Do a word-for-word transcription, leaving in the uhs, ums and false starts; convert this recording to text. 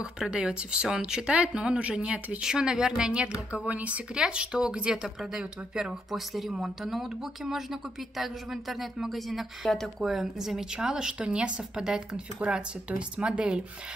Продаете. Все, он читает, но он уже не отвечает. Еще, наверное, ни для кого не секрет, что где-то продают, во-первых, после ремонта ноутбуки можно купить также в интернет-магазинах. Я такое замечала, что не совпадает конфигурация, то есть модель.